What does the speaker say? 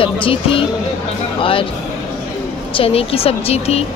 सब्जी थी और चने की सब्जी थी।